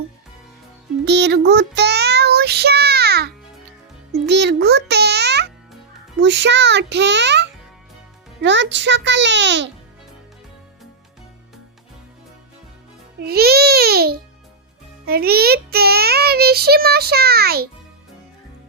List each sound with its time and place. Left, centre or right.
1.0 s child singing: right
4.3 s music for children: right
6.2 s a child's voice: right
13.2 s a child's voice: right